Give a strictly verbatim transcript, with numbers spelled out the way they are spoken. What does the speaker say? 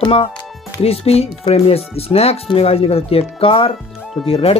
Crispy फ्रेमियस snacks में guys निकल सकती है कार जो कि रेड।